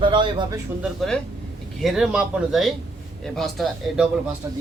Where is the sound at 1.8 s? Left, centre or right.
Centre.